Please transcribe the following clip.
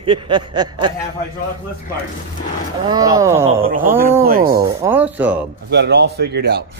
I have hydraulic lift carts. Oh, awesome. I've got it all figured out.